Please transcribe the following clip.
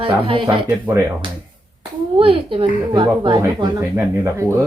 36 37บ่ได้เอาให้ อุ้ยแต่มัน ถือว่าปูให้ถือให้แม่นนี่ล่ะปูเ